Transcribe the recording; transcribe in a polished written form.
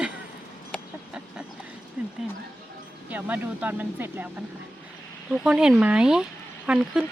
ตื่นเต้น เดี๋ยวมาดูตอนมันเสร็จแล้วกันค่ะ ทุกคนเห็นไหมควันขึ้น